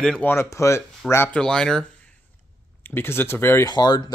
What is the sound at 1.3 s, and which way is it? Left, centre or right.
Speech, centre.